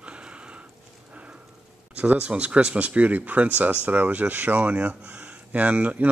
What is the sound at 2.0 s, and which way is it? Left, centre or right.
Speech, right.